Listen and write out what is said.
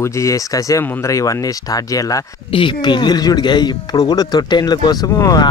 పూజ చేసుకేసే ముందర ఇవన్నీ స్టార్ట్ చేయాల. ఈ పిల్లులు చూడుగా ఇప్పుడు కూడా తొట్టెండ్ల కోసము.